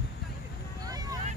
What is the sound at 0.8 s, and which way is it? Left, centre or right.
Vehicle, centre.